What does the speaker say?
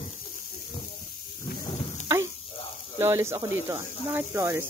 Ay! Flawless ako dito ah. Bakit flawless?